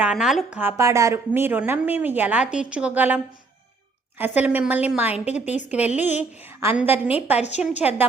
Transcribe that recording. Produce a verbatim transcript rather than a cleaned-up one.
ప్రాణాలు కాపాడారు. మీ రుణం మేము ఎలా తీర్చుకోగలం? అసలు మిమ్మల్ని మా ఇంటికి తీసుకువెళ్ళి అందరినీ పరిచయం చేద్దాం.